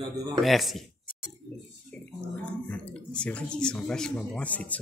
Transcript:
Merci. C'est vrai qu'ils sont vachement bons, ces.